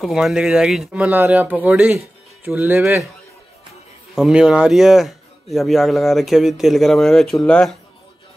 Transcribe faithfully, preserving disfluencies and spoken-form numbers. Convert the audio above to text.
को घुमाने लेके जाएगी। बना रहे हैं पकौड़ी चूल्हे पे, मम्मी बना रही है। ये अभी आग लगा रखी है, अभी तेल गर्म होएगा, चूल्हा है।